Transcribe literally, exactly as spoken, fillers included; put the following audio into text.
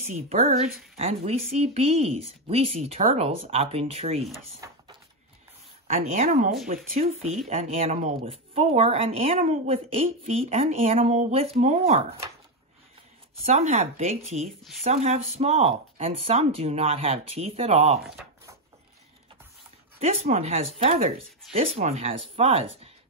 See birds and we see bees. We see turtles up in trees. An animal with two feet, an animal with four, an animal with eight feet, an animal with more. Some have big teeth, some have small, and some do not have teeth at all. This one has feathers, this one has fuzz,